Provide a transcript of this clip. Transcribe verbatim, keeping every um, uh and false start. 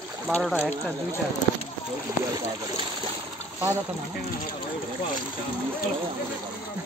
বারোটা, একটা, দুইটা পাওয়া যেত না।